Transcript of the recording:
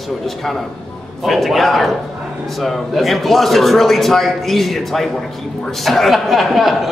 So it just kind of fit together. Wow. So, and plus it's really tight, easy to type on a keyboard. So.